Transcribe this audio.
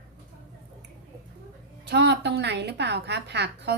ชอบตรงไหนหรือเปล่าคะผักเขา